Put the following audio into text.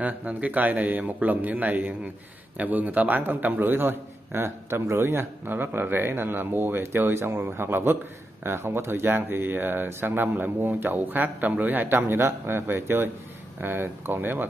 Nên cái cây này một lùm như thế này nhà vườn người ta bán có 150 thôi, 150 nha, nó rất là rẻ nên là mua về chơi xong rồi hoặc là vứt, không có thời gian thì sang năm lại mua chậu khác 150 200 gì đó về chơi. Còn nếu mà.